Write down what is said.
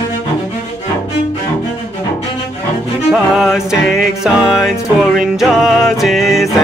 We must take sides for injustice.